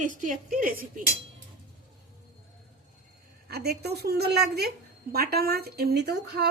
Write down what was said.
Tasty একটি recipe, আর দেখতেও সুন্দর লাগছে। বাটা মাছ এমনিতেও খাওয়া।